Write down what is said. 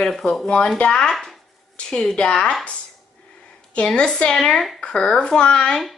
We're going to put 1 dot, 2 dots, in the center, curved line.